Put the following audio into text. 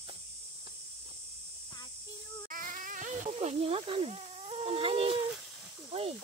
Quả nhiều lắm con. Con hái đi. Ôi.